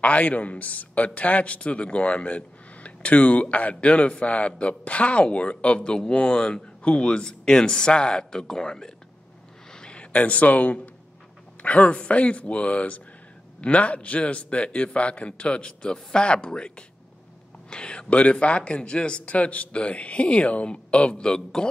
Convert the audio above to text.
items attached to the garment to identify the power of the one who was inside the garment. And so her faith was not just that if I can touch the fabric, but if I can just touch the hem of the